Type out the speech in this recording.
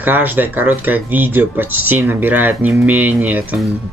Каждое короткое видео почти набирает не менее там.